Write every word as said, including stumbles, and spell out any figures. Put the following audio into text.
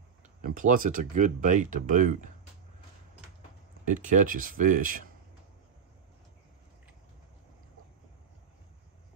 And plus, it's a good bait to boot. It catches fish.